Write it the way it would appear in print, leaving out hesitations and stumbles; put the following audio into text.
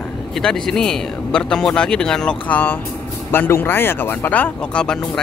Kita di sini bertemu lagi dengan lokal Bandung Raya kawan. Padahal lokal Bandung Raya.